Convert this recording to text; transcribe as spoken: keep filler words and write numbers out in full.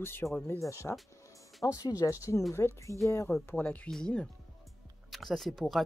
Sur mes achats. Ensuite, j'ai acheté une nouvelle cuillère pour la cuisine. Ça, c'est pour